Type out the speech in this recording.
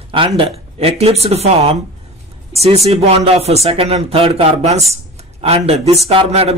And eclipsed form CC bond of second and third carbons, and this carbon atom.